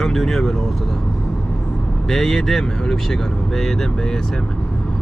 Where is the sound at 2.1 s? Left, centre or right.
Centre.